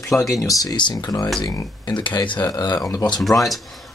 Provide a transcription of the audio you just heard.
Plug in, you'll see synchronizing indicator on the bottom right.